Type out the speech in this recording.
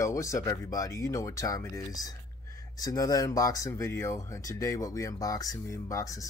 Yo, what's up everybody? You know what time it is. It's another unboxing video, and today what we unboxing